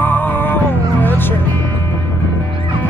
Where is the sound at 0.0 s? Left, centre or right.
Left.